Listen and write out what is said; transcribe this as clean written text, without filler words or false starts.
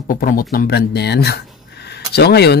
Popromote ng brand na yan. So ngayon,